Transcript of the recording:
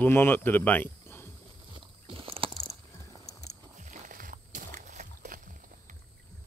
Pull them on up to the bank.